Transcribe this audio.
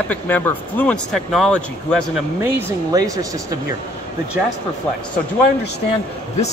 Epic member Fluence Technology, who has an amazing laser system here, the Jasperflex. So do I understand this